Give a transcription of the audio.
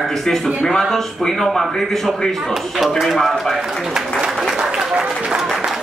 Αρχιστής του τμήματος, που είναι ο Μαυρίδης ο Χρήστος, στο τμήμα Α1.